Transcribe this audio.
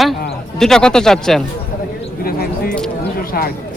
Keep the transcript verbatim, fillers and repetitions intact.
দুটা কত চাচ্ছেন? দুশো ষাট।